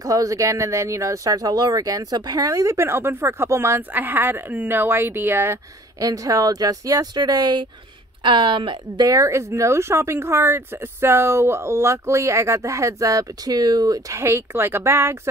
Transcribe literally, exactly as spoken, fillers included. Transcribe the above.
Close again, and then, you know, it starts all over again. So apparently they've been open for a couple months. I had no idea until just yesterday. Um, there is no shopping carts, so luckily I got the heads up to take like a bag. So